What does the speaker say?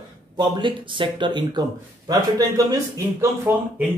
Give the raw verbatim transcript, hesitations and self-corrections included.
Public sector income. Private sector income is income from